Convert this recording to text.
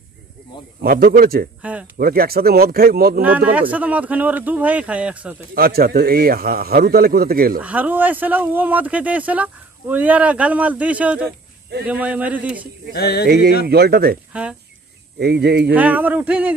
মারধর করেছে? হ্যাঁ। ওরা কি একসাথে মদ খায়? মদ না, একসাথে মদ খায়, ওরা দু ভাই খায় একসাথে। আচ্ছা, তো এই হারু তাহলে কোথা থেকে এলো? হারু এসেছিল, ও মদ খেতে এসেছিল, ও ইয়ারা গালমাল দিয়েছে হয়তো, দিয়ে মেরে দিয়েছে। এই জলটাতে? হ্যাঁ। এই যে হ্যাঁ, আমরা উঠিয়ে নিয়ে।